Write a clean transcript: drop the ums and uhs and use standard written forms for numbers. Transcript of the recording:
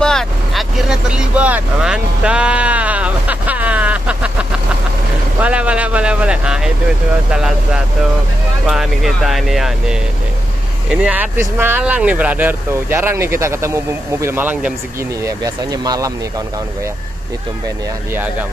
Akhirnya terlibat. Mantap. Boleh, boleh, boleh, boleh. Nah, itu salah satu bahan kita ini ya, nih. Ini artis Malang nih, brother tuh. Jarang nih kita ketemu mobil Malang jam segini ya. Biasanya malam nih kawan-kawan gue ya. Ini tumben ya, Liaga.